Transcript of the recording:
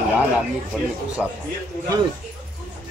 अनजान आदमी घर में घुसा था।